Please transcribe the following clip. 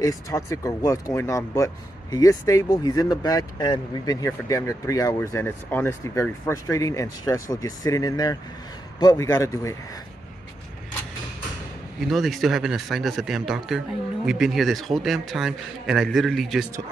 It's toxic or what's going on, but he is stable. He's in the back, and we've been here for damn near 3 hours, and it's honestly very frustrating and stressful just sitting in there, but we got to do it. You know they still haven't assigned us a damn doctor? I know. We've been here this whole damn time, and I literally just